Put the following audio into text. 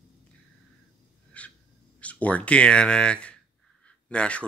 It's organic, natural.